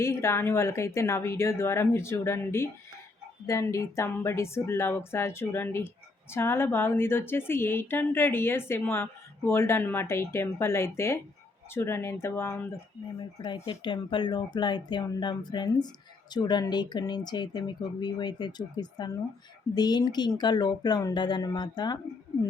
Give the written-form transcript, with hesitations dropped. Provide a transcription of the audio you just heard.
రాని వాళ్ళకైతే నా వీడియో ద్వారా మీరు చూడండి. ఇదండి తంబడి సుర్ల, ఒకసారి చూడండి, చాలా బాగుంది. ఇది వచ్చేసి 800 ఇయర్స్ ఏమో ఓల్డ్ అనమాట ఈ టెంపుల్ అయితే. చూడండి ఎంత బాగుందో. మేము ఇప్పుడైతే టెంపుల్ లోపల అయితే ఉండాం ఫ్రెండ్స్. చూడండి, ఇక్కడ నుంచి అయితే మీకు ఒక వ్యూ అయితే చూపిస్తాను. దీనికి ఇంకా లోపల ఉండదన్నమాట.